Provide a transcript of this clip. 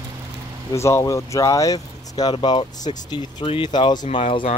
It is all-wheel drive. It's got about 63,000 miles on.